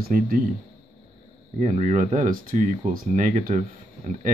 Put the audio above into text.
Just need d. Again, rewrite that as 2 equals negative and